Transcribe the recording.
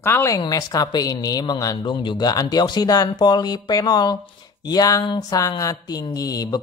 Kaleng Nescafe ini mengandung juga antioksidan polifenol yang sangat tinggi.